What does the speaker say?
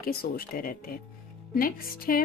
के सोचते रहते हैं। नेक्स्ट है।